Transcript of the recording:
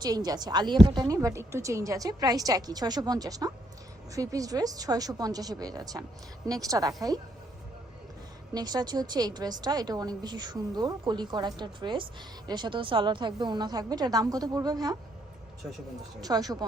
Change আছে, আলিয়া প্যাটার্নে, but একটু চেঞ্জ আছে। প্রাইসটা একই, 650 না? Three piece dress 650-এ পেয়ে যাচ্ছেন। নেক্সটটা দেখাই। নেক্সট আছে হচ্ছে এই ড্রেসটা, এটা অনেক বেশি সুন্দর কলি করা একটা ড্রেস। এটার সাথেও সালোয়ার থাকবে, ওড়না থাকবে। এটার দাম কত পড়বে ভাইয়া? 650 টাকা। 650।